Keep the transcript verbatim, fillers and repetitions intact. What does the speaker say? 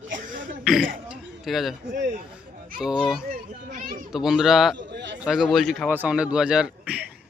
ঠিক আছে। তো তো বন্ধুরা, সবাইকে বলছি, খাবার সাউন্ডে দু হাজার।